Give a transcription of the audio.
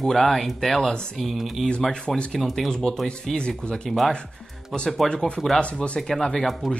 Configurar em telas, em smartphones que não tem os botões físicos aqui embaixo, você pode configurar se você quer navegar por